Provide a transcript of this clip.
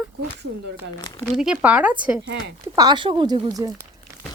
খুব সুন্দর কালার। দুদিকে পাড় আছে। হ্যাঁ। তুই পাশও গুজে গুজে।